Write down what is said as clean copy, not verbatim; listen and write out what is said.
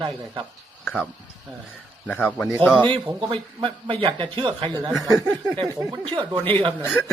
ได้เลยครับ ครับ เออ นะครับ วันนี้ ผม ก็ นี่ผมก็ไม่อยากจะเชื่อใครอยู่แล้วนะครับ แต่ผมก็เชื่อตัวนี้ครับเนี่ย